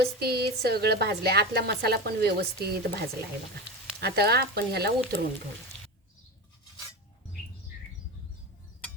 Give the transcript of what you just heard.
व्यवस्थित सगळं भाजलंय, आतला मसाला पण व्यवस्थित भाजला आहे बघा. आता आपण ह्याला उतरून घेऊ.